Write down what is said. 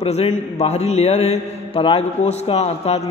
Present बाहरी layer है परागकोश का, अर्थात।